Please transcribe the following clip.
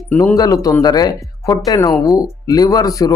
ನುಂಗಲು ತೊಂದರೆ, ಹೊಟ್ಟೆ ನೋವು, ಲಿವರ್.